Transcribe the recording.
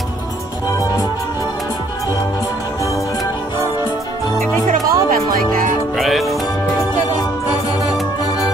If they could have all been like that. Right?